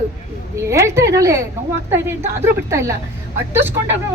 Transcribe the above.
ಹೇಳ್ತಾ ಇದ್ದಾಳೆ ನೋವಾಗ್ತಾ ಇದೆ ಅಂತ, ಆದರೂ ಬಿಡ್ತಾ ಇಲ್ಲ. ಅಟ್ಟಿಸ್ಕೊಂಡಾಗ.